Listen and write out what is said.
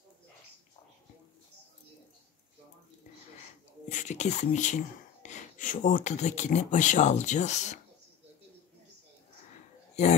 Üçlü kesim için şu ortadakini başa alacağız.